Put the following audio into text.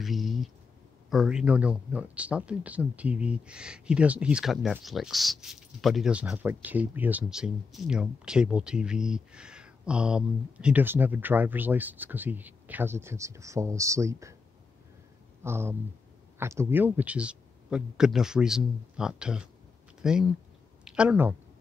Or no, it's not that he doesn't have TV. He doesn't, he's got Netflix, but he doesn't have like cable. He hasn't seen, cable TV. He doesn't have a driver's license because he has a tendency to fall asleep at the wheel, which is a good enough reason not to thing. I don't know.